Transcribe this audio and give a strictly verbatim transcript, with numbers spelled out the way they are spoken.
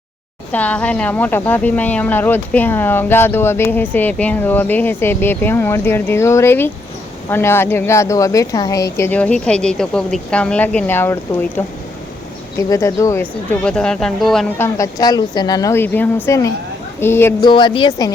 તા હે ને આ મોટા ભાભીમાં અહીંયા હમણાં રોજ ભેં ગા દોવા બેસે છે, ભેં દોવા બેસે છે. બે ભેહું અડધી અડધી દોવરાવી અને આજે ગા દોવા બેઠા હે કે જો શીખાઈ જાય તો કોક દી કામ લાગે ને આવડતું હોય તો. તે બધા દોવે છે. જો બધા અટાણે દોવાનું કામકાજ ચાલુ છે ને આ નવી ભેહું છે ને એ એક દોવા દે છે ને.